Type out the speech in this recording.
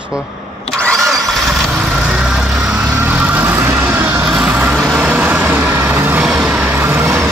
Fois.